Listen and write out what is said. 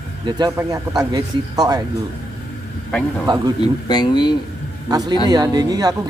Jajal pengen aku tak gawe sitok ae nggo. Ipeng to. Tak nggo Ipeng wi asline ya ndengi aku.